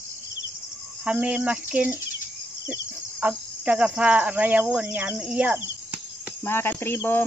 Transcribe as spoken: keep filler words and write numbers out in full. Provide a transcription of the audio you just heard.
Kami maskin ag taga pa rayawon niya iya. Mga katribo.